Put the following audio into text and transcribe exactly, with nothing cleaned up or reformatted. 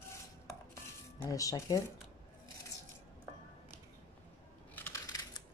بهذا الشكل.